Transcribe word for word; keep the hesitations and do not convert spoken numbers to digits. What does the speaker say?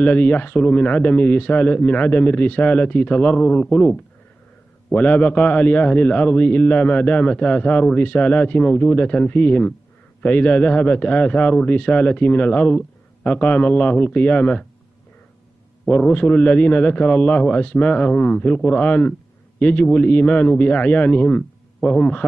الذي يحصل من عدم الرسالة، من عدم الرسالة تضرر القلوب، ولا بقاء لأهل الأرض إلا ما دامت آثار الرسالات موجودة فيهم، فإذا ذهبت آثار الرسالة من الأرض أقام الله القيامة. والرسل الذين ذكر الله أسماءهم في القرآن يجب الإيمان بأعيانهم، وهم.